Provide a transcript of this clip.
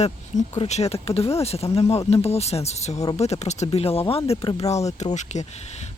Ну, коротше, я так подивилася, там не було сенсу цього робити. Просто біля лаванди прибрали трошки.